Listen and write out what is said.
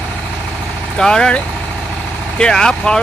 કારણ કે આ ફાળો.